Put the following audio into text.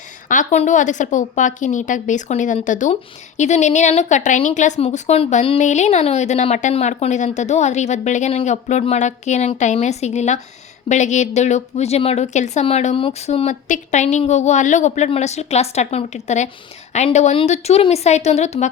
ಹಾಕ್ಕೊಂಡು ಅದಕ್ಕೆ ಸ್ವಲ್ಪ ಉಪ್ಪು ಹಾಕಿ ನೀಟಾಗಿ ಬೇಯಿಸ್ಕೊಂಡಿದ್ದಂಥದ್ದು. ಇದು ನಿನ್ನೆ ನಾನು ಟ್ರೈನಿಂಗ್ ಕ್ಲಾಸ್ ಮುಗಿಸ್ಕೊಂಡು ಬಂದಮೇಲೆ ನಾನು ಇದನ್ನು ಮಟನ್ ಮಾಡ್ಕೊಂಡಿದ್ದಂಥದ್ದು. ಆದರೆ ಇವತ್ತು ಬೆಳಗ್ಗೆ ನನಗೆ ಅಪ್ಲೋಡ್ ಮಾಡೋಕ್ಕೆ ನಂಗೆ ಟೈಮೇ ಸಿಗಲಿಲ್ಲ. ಬೆಳಗ್ಗೆ ಎದ್ದೇಳು, ಪೂಜೆ ಮಾಡು, ಕೆಲಸ ಮಾಡು, ಮುಗಿಸು, ಮತ್ತೆ ಟ್ರೈನಿಂಗ್ ಹೋಗು, ಅಲ್ಲೋಗಿ ಅಪ್ಲೋಡ್ ಮಾಡೋಷ್ಟ್ರಲ್ಲಿ ಕ್ಲಾಸ್ ಸ್ಟಾರ್ಟ್ ಮಾಡಿಬಿಟ್ಟಿರ್ತಾರೆ. ಆ್ಯಂಡ್ ಒಂದು ಚೂರು ಮಿಸ್ ಆಯಿತು ಅಂದರೂ ತುಂಬ.